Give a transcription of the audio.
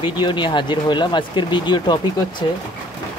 Video নিয়ে হাজির হইলাম। আজকের ভিডিও টপিক হচ্ছে